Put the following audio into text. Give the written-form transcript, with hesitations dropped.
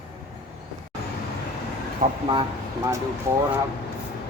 ครับมาดูโป๊นะครับ